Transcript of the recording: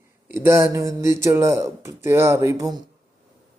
ഇതനുബന്ധിച്ചുള്ള പ്രത്യേക അറിയിപ്പും.